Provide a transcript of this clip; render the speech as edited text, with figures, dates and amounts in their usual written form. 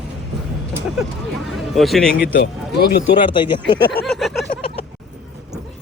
ವರ್ಷಿಣಿ, ಹೆಂಗಿತ್ತು? ಇವಾಗ್ಲೂ ತೂರಾಡ್ತಾ ಇದೆಯಾ?